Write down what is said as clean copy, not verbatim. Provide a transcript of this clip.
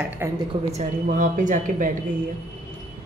And देखो, बेचारी वहाँ पे जाके बैठ गई है।